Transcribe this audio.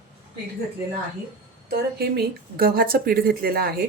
पीठ घेतलेलं आहे. तर हे मी गव्हाचं पीठ घेतलेलं आहे.